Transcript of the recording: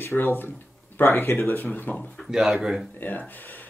6-year-old bratty kid who lives with his mum. Yeah, I agree. Yeah.